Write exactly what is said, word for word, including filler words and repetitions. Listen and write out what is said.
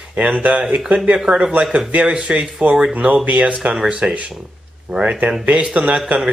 And uh, it could be a card of like a very straightforward, no B S conversation, right? And based on that conversation,